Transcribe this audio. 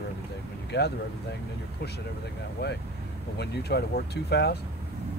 Everything. When you gather everything, then you're pushing everything that way. But when you try to work too fast,